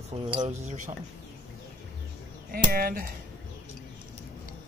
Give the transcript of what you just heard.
Fluid hoses or something. And